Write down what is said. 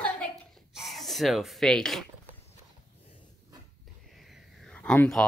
So fake. I'm Paul.